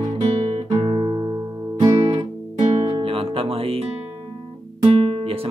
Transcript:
Levantamos ahí y hacemos.